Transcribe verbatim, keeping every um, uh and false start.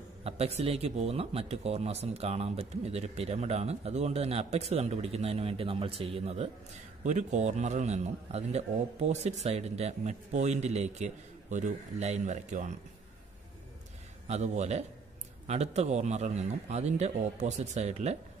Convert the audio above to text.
അപ്പെക്സിലേക്ക് പോകുന്ന മറ്റ് കോർണേഴ്സും കാണാൻ പറ്റും. ഇതൊരു പിരമിഡാണ്. അതുകൊണ്ട് തന്നെ അപ്പെക്സ് കണ്ടുപിടിക്കുന്നതിന് വേണ്ടി നമ്മൾ ചെയ്യുന്നത് ഒരു കോർണറിൽ നിന്നും അതിന്റെ ഓപ്പോസിറ്റ് സൈഡിന്റെ മിഡ് പോയിന്റിലേക്ക് ഒരു ലൈൻ വരയ്ക്കുവാണ്. അതുപോലെ അടുത്ത കോർണറിൽ നിന്നും അതിന്റെ ഓപ്പോസിറ്റ് സൈഡിലെ